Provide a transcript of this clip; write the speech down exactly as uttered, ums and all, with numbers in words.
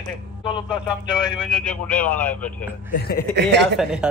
चलो कसम चवाई वजो जे को देवाना है बैठे। ए आसन।